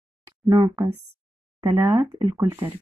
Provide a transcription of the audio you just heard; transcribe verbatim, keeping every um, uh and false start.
ناقص ثلاث الكل تربيع.